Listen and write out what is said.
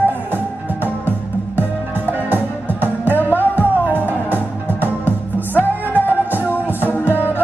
Am I wrong for saying that I choose another?